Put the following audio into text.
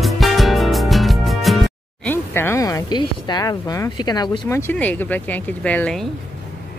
Então, aqui está a van, fica na Augusto Montenegro, para quem é aqui de Belém.